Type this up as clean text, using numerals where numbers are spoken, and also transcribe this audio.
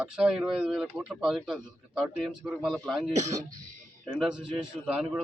1,25,000 కోట్ల ప్రాజెక్ట్ అది. Third TMC కొరకు మళ్ళీ ప్లాన్ చేసి, టెండర్స్ చేసి, దాన్ని కూడా.